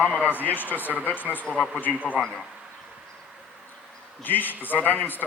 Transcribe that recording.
Raz jeszcze serdeczne słowa podziękowania. Dziś zadaniem